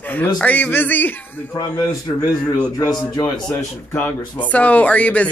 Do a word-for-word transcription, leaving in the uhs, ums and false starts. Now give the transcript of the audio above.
Are you busy? The Prime Minister of Israel addressed the joint session of Congress. While So, are you busy?